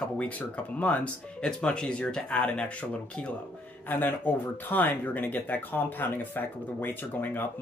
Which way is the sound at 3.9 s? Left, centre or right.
Left.